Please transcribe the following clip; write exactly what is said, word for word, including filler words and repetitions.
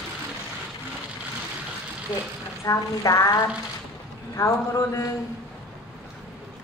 네, 감사합니다. 다음으로는.